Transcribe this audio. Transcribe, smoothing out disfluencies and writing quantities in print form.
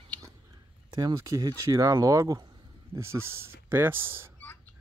Temos que retirar logo esses pés.